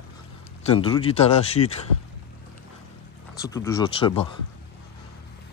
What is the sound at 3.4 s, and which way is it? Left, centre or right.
Speech, centre.